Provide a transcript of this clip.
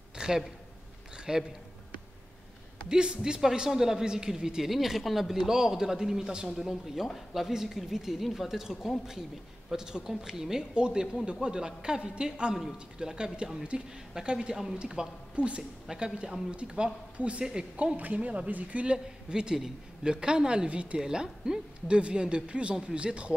Très bien, très bien. Disparition de la vésicule vitelline. Lors de la délimitation de l'embryon, la vésicule vitelline va être comprimée. Va être comprimée au dépens de quoi? De la cavité amniotique. De la cavité amniotique. La cavité amniotique va pousser. La cavité amniotique va pousser et comprimer la vésicule vitelline. Le canal vitellin devient de plus en plus étroit.